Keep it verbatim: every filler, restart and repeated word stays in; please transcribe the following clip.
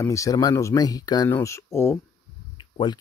A mis hermanos mexicanos o cualquier.